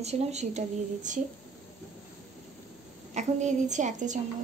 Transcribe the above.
ছিলাম সেটা দিয়ে দিচ্ছি। এখন দিয়ে দিচ্ছি 1 চা চামচ।